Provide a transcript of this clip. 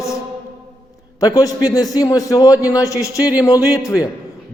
Також піднесімо сьогодні наші щирі молитви.